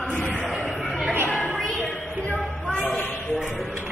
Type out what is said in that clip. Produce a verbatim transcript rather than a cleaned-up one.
Okay, three, two, one.